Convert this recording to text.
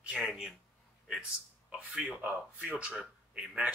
Canyon. It's a field trip, a match.